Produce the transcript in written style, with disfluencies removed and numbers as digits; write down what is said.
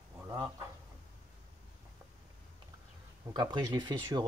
Voilà. Donc après je l'ai fait sur